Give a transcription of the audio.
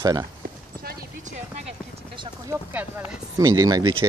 Fene. Sanyi, dicsérd meg egy kicsit, és akkor jobb kedve lesz. Mindig megdicsér.